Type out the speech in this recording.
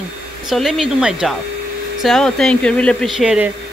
So let me do my job. So, oh, thank you, I really appreciate it.